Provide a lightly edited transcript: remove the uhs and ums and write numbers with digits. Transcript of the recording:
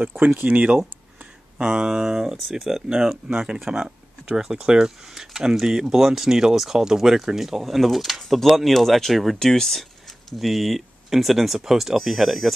The Quincke needle. Let's see if that, no, not going to come out directly clear. And the blunt needle is called the Whitacre needle. And the blunt needles actually reduce the incidence of post-LP headache. That's